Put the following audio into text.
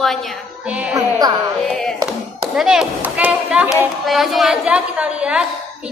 Semuanya. Mantap. Udah deh. Oke, udah. Langsung aja kita lihat.